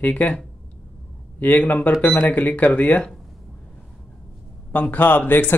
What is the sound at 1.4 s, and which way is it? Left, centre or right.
Speech, left.